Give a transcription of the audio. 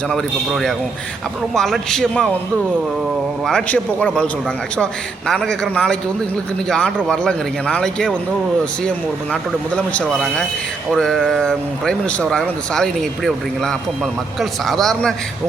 ஜனவரி பிப்ரவரி ஆகும். அப்புறம் ரொம்ப அலட்சியமாக வந்து ஒரு அலட்சிய போக்கோட பதில் சொல்கிறாங்க. ஆக்சுவலாக நான் என்ன கேட்குறேன், நாளைக்கு வந்து எங்களுக்கு இன்றைக்கி ஆர்டர் வரலங்கிறீங்க, நாளைக்கே வந்து சிஎம் ஒரு நாட்டோட முதலமைச்சர் வராங்க, ஒரு பிரைம் மினிஸ்டர் வராங்க, அந்த சாலையை நீங்கள் இப்படியே விட்றீங்களா? அப்போ மக்கள் சாதாரண.